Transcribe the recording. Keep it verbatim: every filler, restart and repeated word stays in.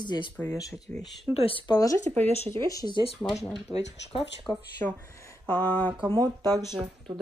Здесь повешать вещи. Ну, то есть положить и повешать вещи здесь можно вот в этих шкафчиках еще. А комод также туда.